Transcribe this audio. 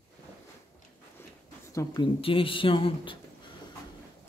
150.